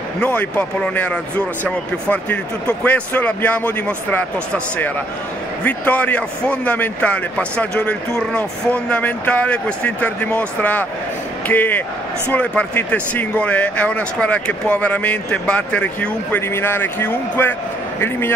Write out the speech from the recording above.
Noi, popolo nero-azzurro, siamo più forti di tutto questo e l'abbiamo dimostrato stasera. Vittoria fondamentale, passaggio del turno fondamentale, quest'Inter dimostra che sulle partite singole è una squadra che può veramente battere chiunque, eliminare chiunque.